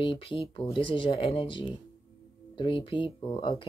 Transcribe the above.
Three people. This is your energy. Three people, okay?